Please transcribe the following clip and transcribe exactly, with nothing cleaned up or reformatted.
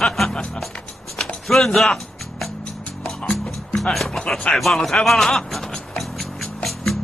顺子，太棒了，太棒了，太棒了啊！